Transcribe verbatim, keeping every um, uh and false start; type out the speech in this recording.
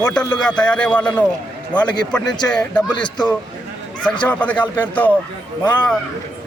ఓటర్లుగా తయారయ్యే వాళ్ళను వాళ్ళకి ఇప్పటి నుంచే డబ్బులు ఇస్తూ సంక్షేమ పథకాల పేరుతో మా.